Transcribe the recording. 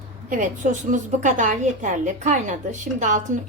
Evet, sosumuz bu kadar yeterli. Kaynadı. Şimdi altını